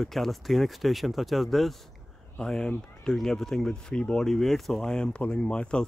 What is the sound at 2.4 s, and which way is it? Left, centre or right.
Speech, centre.